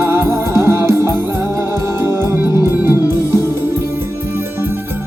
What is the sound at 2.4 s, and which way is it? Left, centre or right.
Music, right.